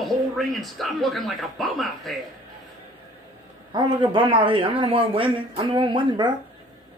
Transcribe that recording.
Whole ring and stop looking like a bum out there. I don't look a bum out here. I'm the one winning. I'm the one winning, bro.